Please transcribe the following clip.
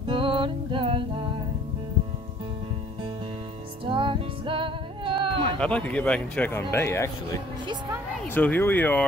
I'd like to get back and check on Bay, actually. She's fine. So here we are.